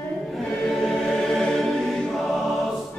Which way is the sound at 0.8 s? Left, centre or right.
Centre.